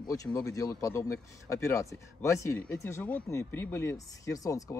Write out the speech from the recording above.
Очень много делают подобных операций. Василий, эти животные прибыли с Херсонского